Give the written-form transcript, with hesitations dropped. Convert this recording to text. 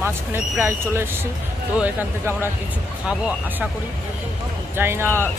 মাঝখানে প্রায় চলে এসেছি, তো এখান থেকে আমরা কিছু খাবো আশা করি, জানি না।